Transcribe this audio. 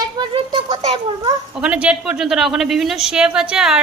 পর্যন্ত কোথায় পড়বো? ওখানে জেড পর্যন্ত না, ওখানে বিভিন্ন শেপ আছে আর।